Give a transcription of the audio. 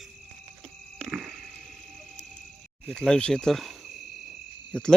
इथला विषय तर इथला.